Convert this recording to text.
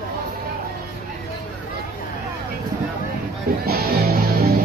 (no speech)